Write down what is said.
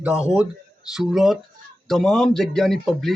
દાહોદ, સુરત, તમામ જગ્યાની પબ્લિક.